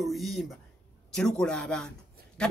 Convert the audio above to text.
Oluyimba kyerukola abantu.